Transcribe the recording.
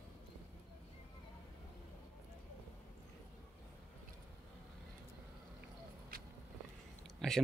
عشان.